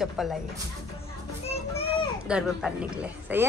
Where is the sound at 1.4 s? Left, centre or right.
Centre.